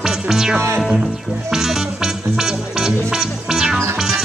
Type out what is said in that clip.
(no speech)